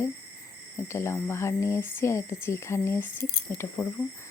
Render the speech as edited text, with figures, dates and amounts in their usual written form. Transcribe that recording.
একটা লম্বা হার নিয়ে এসেছি আর একটা চিক হার নিয়ে এসেছি, ওইটা পরবো।